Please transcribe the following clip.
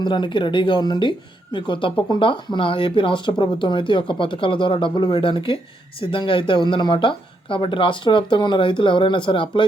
పొందడానికి రెడీగా ఉండండి. మీకు తప్పకుండా మన ఏపీ రాష్ట్ర ప్రభుత్వం అయితే ఈ యొక్క పథకాల ద్వారా డబ్బులు వేయడానికి సిద్ధంగా అయితే ఉందన్నమాట. కాబట్టి రాష్ట్ర వ్యాప్తంగా ఉన్న రైతులు ఎవరైనా సరే అప్లై.